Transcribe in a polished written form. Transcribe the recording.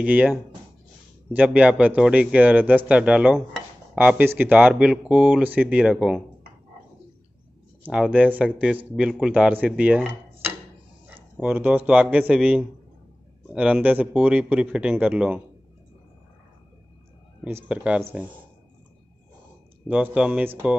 गई है। जब भी आप हथौड़ी के दस्ता डालो, आप इसकी धार बिल्कुल सीधी रखो। आप देख सकते हो इस बिल्कुल धार सीधी है। और दोस्तों आगे से भी रंदे से पूरी पूरी फिटिंग कर लो इस प्रकार से। दोस्तों हम इसको।